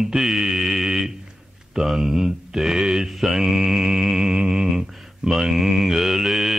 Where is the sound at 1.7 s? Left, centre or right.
Centre.